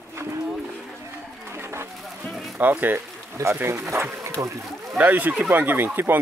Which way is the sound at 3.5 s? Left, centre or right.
Right.